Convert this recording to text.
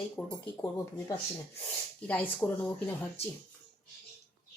করবো, কী করবো ভেবে পাচ্ছি না, কি রাইস করে নেবো কিনা ভাবছি।